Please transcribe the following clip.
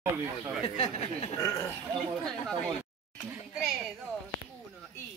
Estamos 3, 2, 1 y...